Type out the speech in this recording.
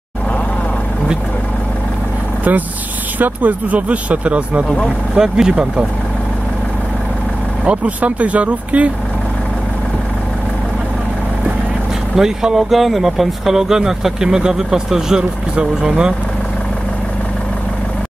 Ten światło jest dużo wyższe teraz na długich. Tak, widzi pan to. Oprócz tamtej żarówki. No i halogeny, ma pan w halogenach takie mega wypas, też żarówki założone.